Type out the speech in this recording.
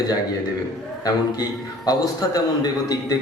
জাগিয়ে দেবে। এমনকি অবস্থা তেমন বেগতিক।